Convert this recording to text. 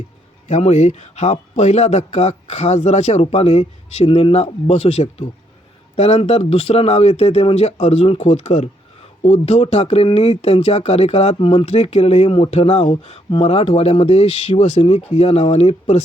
यामुळे हा पहिला धक्का खासदाराच्या रूपाने शिंदेंना बसू शकतो. त्यानंतर दुसरं नाव येते ते म्हणजे अर्जुन खोतकर. उद्धव ठाकरेंनी त्यांच्या कार्यकाळात मंत्री केलेले हे मोठं नाव मराठवाड्यामध्ये शिवसैनिक या नावाने प्रसिद्ध.